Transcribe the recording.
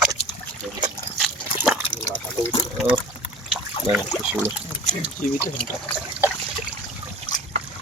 ও, দেখো কি সুন্দর। জীবিত।